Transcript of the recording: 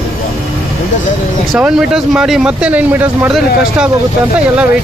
ಈಗ 7 ಮೀಟರ್ಸ್ ಮಾಡಿ ಮತ್ತೆ 9 ಮೀಟರ್ಸ್ ಮಾಡಿದ್ರೆ ಇಲ್ಲಿ ಕಷ್ಟ ಆಗೋಗುತ್ತೆ ಅಂತ ಎಲ್ಲ ವೆಯ್ಟ್.